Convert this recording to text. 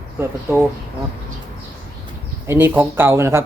เปิดประตูครับ ไอ้นี่ของเก่านะครับ